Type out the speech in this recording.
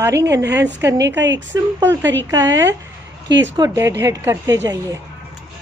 Flowering enhance करने का एक सिंपल तरीका है कि इसको डेड हेड करते जाइए।